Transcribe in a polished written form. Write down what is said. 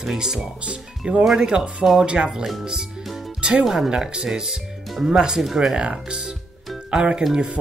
3 slots. You've already got 4 javelins, 2 handaxes, a massive great axe. I reckon you're